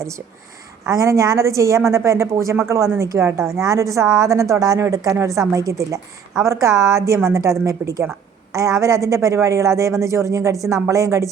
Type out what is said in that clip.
വിചാരിച്ചു. അങ്ങനെ ഞാനത് ചെയ്യാൻ വന്നപ്പോൾ എന്റെ പൂച്ചമക്കൾ വന്ന് നിൽക്കുക കേട്ടോ. ഞാനൊരു സാധനം തൊടാനോ എടുക്കാനോ അവർ സമ്മതിക്കത്തില്ല. അവർക്ക് ആദ്യം വന്നിട്ട് അതുമേ പിടിക്കണം. അവരതിന്റെ പരിപാടികൾ അതേ വന്ന് ചൊറിഞ്ഞും കടിച്ച് നമ്മളെയും കടിച്ച്.